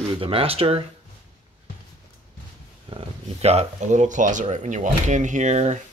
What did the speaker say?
The master. You've got a little closet right when you walk in here.